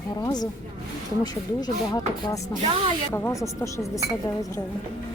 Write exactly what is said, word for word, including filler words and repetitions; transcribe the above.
Разу, тому що дуже багато класного. Кава за сто шістдесят дев'ять гривень.